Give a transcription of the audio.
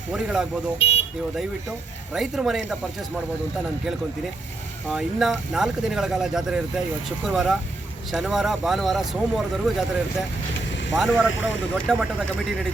ಹೋರಿಗಳಾಗ್ಬೋದು, ನೀವು ದಯವಿಟ್ಟು ರೈತರ ಮನೆಯಿಂದ ಪರ್ಚೇಸ್ ಮಾಡ್ಬೋದು ಅಂತ ನಾನು ಕೇಳ್ಕೊತೀನಿ. ಇನ್ನು 4 ದಿನಗಳ ಕಾಲ ಜಾತ್ರೆ ಇರುತ್ತೆ. ಇವತ್ತು ಶುಕ್ರವಾರ, ಶನಿವಾರ, ಭಾನುವಾರ, ಸೋಮವಾರದವರೆಗೂ ಜಾತ್ರೆ ಇರುತ್ತೆ. ಭಾನುವಾರ ಕೂಡ ಒಂದು ದೊಡ್ಡ ಮಟ್ಟದ ಕಮಿಟಿ ನಡೀತಾ.